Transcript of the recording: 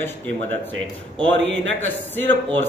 की मदद से। और ये न कि सिर्फ और।